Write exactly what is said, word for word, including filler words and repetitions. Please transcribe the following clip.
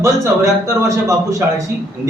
तब्बल चौऱ्याहत्तर वर्ष बापू शाळेशी.